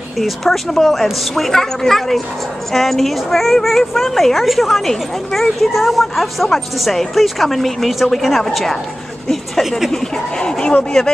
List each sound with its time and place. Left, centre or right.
0.2 s a woman's voice: centre